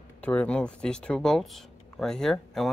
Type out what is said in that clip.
To remove these two bolts right here, and